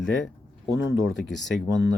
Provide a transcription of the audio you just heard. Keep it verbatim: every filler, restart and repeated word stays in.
Onun da oradaki segmanına.